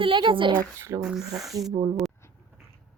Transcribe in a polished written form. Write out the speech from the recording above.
জমে যাচ্ছিলো বন্ধুরা, কি বলবো।